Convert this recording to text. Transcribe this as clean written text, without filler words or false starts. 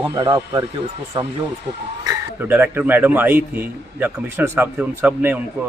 हम अडॉप्ट करके उसको समझे और उसको। जो डायरेक्टर मैडम आई थी या कमिश्नर साहब थे, उन सब ने उनको।